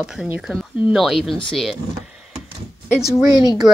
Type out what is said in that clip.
And you can not even see it. It's really great.